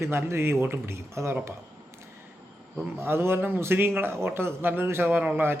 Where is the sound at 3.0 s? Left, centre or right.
Right.